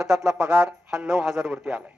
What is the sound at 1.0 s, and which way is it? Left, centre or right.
Speech, centre.